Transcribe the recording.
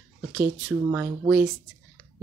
okay, to my waist.